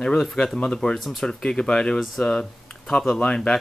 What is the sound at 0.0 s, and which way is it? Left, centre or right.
Speech, centre.